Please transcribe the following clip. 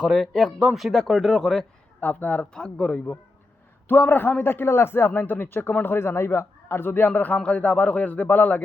করে, একদম সিধা করিডোর করে আপনার ফাঁক রইব। তো আমরা খাম এটা কিলা লাগছে আপনার তো নিশ্চয় কমেন্ট করে জানাইবা। আর যদি আমরা খাম কাজ আবারও কই, যদি ভালো লাগে।